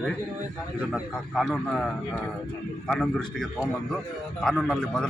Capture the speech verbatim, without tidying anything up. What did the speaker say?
ಇದನ್ನು ಕಾನೂನು ಕಾನೂನು ದೃಷ್ಟಿಗೆ ತೊಗೊಂಬಂದು ಕಾನೂನಲ್ಲಿ ಭದ್ರ.